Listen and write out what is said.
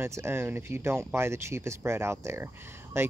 Its own if you don't buy the cheapest bread out there. Like,